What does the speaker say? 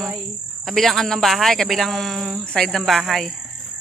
Kabilang ano ng bahay, kabilang side ng bahay.